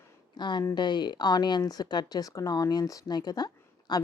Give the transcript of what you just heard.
And onions, cut చేసుకున్న onions ఉన్నాయి కదా, అవి.